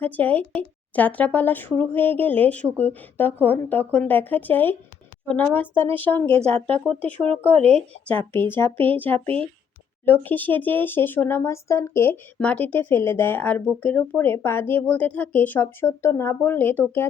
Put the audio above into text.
যায় যাত্রাপালা শুরু হয়ে গেলে তখন তখন দেখা যায় সোনা মাস্তানের সঙ্গে যাত্রা করতে শুরু করে ঝাঁপি ঝাঁপি ঝাঁপি। লক্ষ্মী সেজে এসে সোনা মাস্তানকে মাটিতে ফেলে দেয় আর বুকের ওপরে পা দিয়ে বলতে থাকে, সব সত্য না বললে তোকে।